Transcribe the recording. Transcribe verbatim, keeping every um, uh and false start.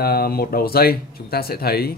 Một đầu dây chúng ta sẽ thấy.